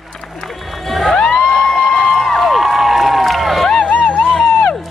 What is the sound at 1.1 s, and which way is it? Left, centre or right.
Music, left.